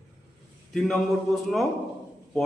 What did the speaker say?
3 নম্বর প্রশ্ন।